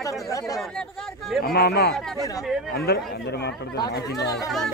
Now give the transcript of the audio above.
అమ్మా అమ్మా, అందరూ మాట్లాడితే.